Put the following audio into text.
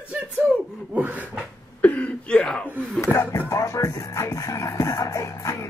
G2. Yeah. Your barber is Tay Keith. I'm 18.